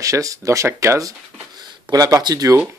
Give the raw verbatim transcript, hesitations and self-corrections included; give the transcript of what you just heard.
H S dans chaque case. Pour la partie du haut,